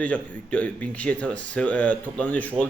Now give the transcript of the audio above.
1000 kişiye toplanınca şu olacak.